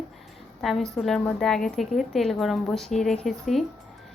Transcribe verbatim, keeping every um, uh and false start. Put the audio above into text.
তা আমি চুলার মধ্যে আগে থেকে তেল গরম বসিয়ে রেখেছি।